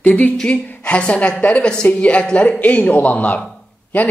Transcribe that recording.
Dedik ki, həsənətləri və seyyiətləri eyni olanlar. Yəni